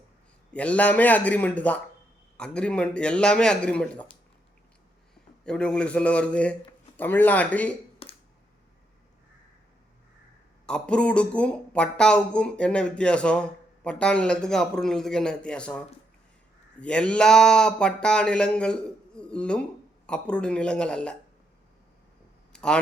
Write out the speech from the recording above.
எல்லாமே அக்ரிமெண்ட்டு தான். அக்ரிமெண்ட் எல்லாமே அக்ரிமெண்ட் தான். எப்படி உங்களுக்கு சொல்ல வருது? தமிழ்நாட்டில் அப்ரூவ்டுக்கும் பட்டாவுக்கும் என்ன வித்தியாசம்? பட்டா நிலத்துக்கும் அப்ரூவ்டு நிலத்துக்கும் என்ன வித்தியாசம்? எல்லா பட்டா நிலங்களும் அப்ரூவ்டு நிலங்கள் அல்ல.